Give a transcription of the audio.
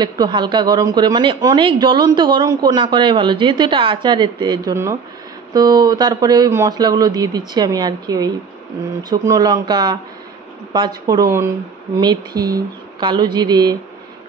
একটু হালকা গরম করে, মানে অনেক জ্বলন্ত গরম না করাই ভালো, যেহেতু এটা আচারের জন্য। তো তারপরে ওই মশলাগুলো দিয়ে দিচ্ছি আমি আর কি, ওই শুকনো লঙ্কা, পাঁচফোড়ন, মেথি, কালো জিরে।